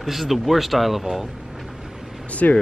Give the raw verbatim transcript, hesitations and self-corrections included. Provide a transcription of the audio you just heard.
This is the worst aisle of all. Cereal.